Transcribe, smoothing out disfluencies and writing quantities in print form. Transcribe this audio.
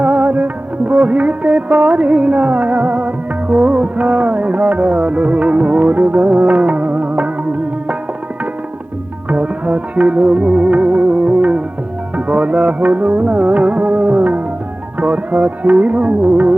আর বহিতে পারি না আর, কোথায় হারালো মোর গান। কথা ছিল মোর বলা হলো না, কথা ছিল মোর।